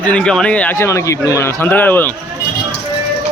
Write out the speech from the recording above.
ఇంకా మనకి యాక్షన్ మనకి ఇప్పుడు మనం సంతకాలు పోదాం.